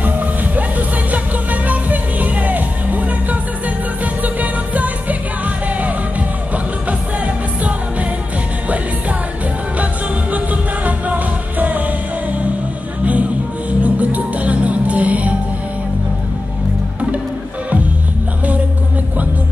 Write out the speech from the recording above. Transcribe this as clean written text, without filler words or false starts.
E tu sai già come va a finire, una cosa senza senso che non sai spiegare, quando basterebbe solamente quell'istante, un bacio lungo tutta la notte, lungo tutta la notte. L'amore è come quando